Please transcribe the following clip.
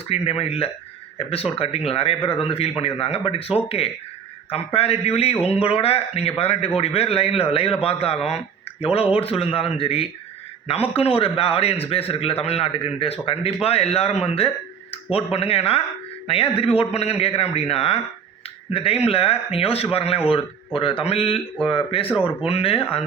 Screen டைமே இல்லை episode கட்டிங்கில். நிறைய பேர் அதை வந்து ஃபீல் பண்ணியிருந்தாங்க. But it's okay. Comparatively உங்களோட நீங்கள் 18 கோடி பேர் லைவில் பார்த்தாலும், எவ்வளோ ஓட்ஸ் விழுந்தாலும் சரி, நமக்குன்னு ஒரு ஆடியன்ஸ் பேஸ் இருக்குல்ல தமிழ்நாட்டுக்குன்ட்டு. ஸோ கண்டிப்பாக எல்லாரும் வந்து ஓட் பண்ணுங்கள். ஏன்னா நான் ஏன் திருப்பி ஓட் பண்ணுங்கன்னு கேட்குறேன் அப்படின்னா, இந்த டைமில் நீங்கள் யோசிச்சு பாருங்களேன், ஒரு தமிழ் பேசுகிற ஒரு பொண்ணு.